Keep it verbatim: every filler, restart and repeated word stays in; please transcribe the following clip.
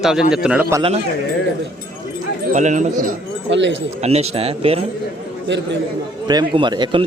Thousand చెప్తున్నాడు. పల్లన పల్లె? పళ్ళు వేసినాయి. అన్నేసిన. పేరు? పేరు ప్రేమ. ప్రేమ్ కుమార్. ఎక్కడి నుంచి?